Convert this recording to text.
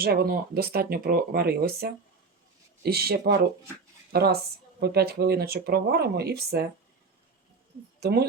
Вже воно достатньо проварилося. І ще пару раз по 5 хвилиночок проваримо і все. Тому